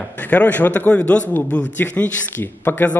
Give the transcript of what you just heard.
Короче, вот такой видос был технический. Показал.